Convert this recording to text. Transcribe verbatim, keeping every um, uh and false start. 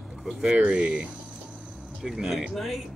Clefairy. Pignite. Pignite?